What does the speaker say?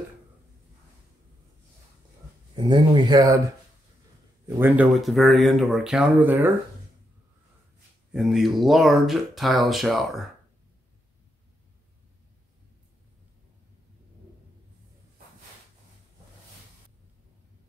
And then we had a window at the very end of our counter there, and the large tile shower.